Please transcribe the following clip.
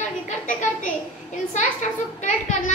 करते करते इन सारे स्टार्स को कलेक्ट करना।